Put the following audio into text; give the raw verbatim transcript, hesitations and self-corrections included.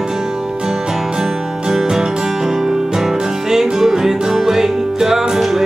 I think we're in the wake of a wave.